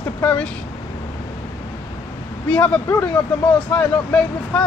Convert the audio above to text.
To perish. We have a building of the Most High not made with hands.